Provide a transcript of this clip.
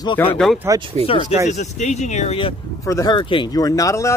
Don't touch me. Sir, this is a staging area for the hurricane. You are not allowed.